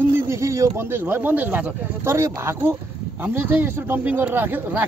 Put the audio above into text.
दिनदेखि यो बन्देज भयो, बन्देज भएको छ, तर यो भएको हामीले चाहिँ यसो डम्पिङ गरेर राख्यो।